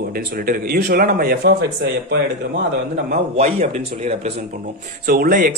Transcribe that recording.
அப்படின்னு சொல்லிட்டு இருக்கு. யூஸ்வலா நம்ம f of x எப்போ எடுக்கிறோமோ அதை வந்து நம்ம y அப்படின்னு சொல்லி ரெப்ரசென்ட் பண்ணுவோம். ஸோ உள்ள x.